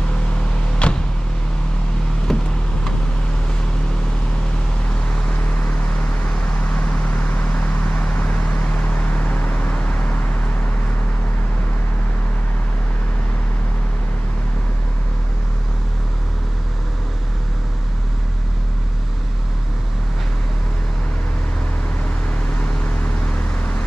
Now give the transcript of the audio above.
(no speech)